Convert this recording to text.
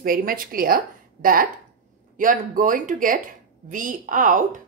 Very much clear that you are going to get V out.